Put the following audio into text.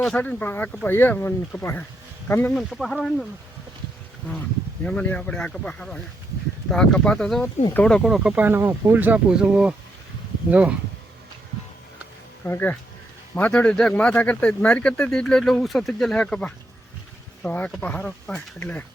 છાંટીને પણ આ કપા એ મને કપા હે ગમે, મને કપા સારો હે ને. હા, એમાં નહીં, આપણે આ કપા સારો છે. તો આ કપા તો જો, કવડો કવડો કપા, એનો ફૂલ સાપું જુઓ જો, કારણ કે માથોડી ડેક માથા કરતા મારી કરતા એટલે એટલે ઊંચો થઈ ગયેલો હે કપા. તો આ કપા સારો કપા એટલે.